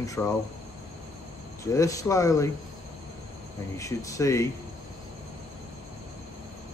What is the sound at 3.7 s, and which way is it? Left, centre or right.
Speech, centre.